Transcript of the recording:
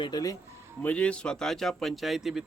मेळटली. म्हजी स्वताच्या पंचायती भितर.